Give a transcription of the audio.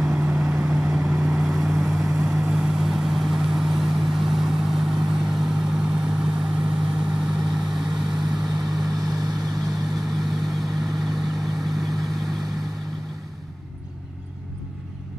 (no speech)